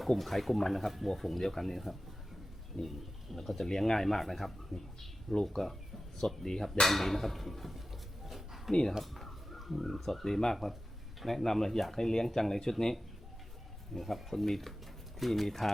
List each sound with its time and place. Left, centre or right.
0.0 s speech: centre
5.3 s speech: centre
8.3 s a sound: centre
9.1 s speech: centre
13.9 s speech: centre